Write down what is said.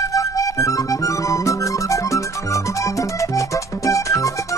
(no speech)